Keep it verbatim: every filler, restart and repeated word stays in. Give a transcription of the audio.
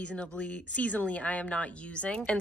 Seasonably, seasonally I am not using. And